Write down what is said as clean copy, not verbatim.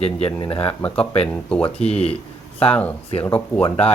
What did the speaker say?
เย็นๆเนี่ยนะฮะมันก็เป็นตัวที่สร้างเสียงรบกวนได้